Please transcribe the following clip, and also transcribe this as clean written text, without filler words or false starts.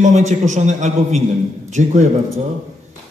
Momencie koszone albo w innym. Dziękuję bardzo.